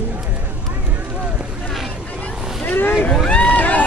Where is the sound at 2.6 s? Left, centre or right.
Left.